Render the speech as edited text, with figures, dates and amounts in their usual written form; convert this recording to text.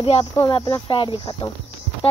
अभी आपको मैं अपना फ्लैट दिखाता हूँ।